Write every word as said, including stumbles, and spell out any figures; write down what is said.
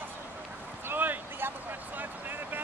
Zoe!